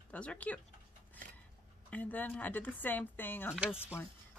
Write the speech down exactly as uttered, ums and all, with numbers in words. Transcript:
Those are cute. And then I did the same thing on this one.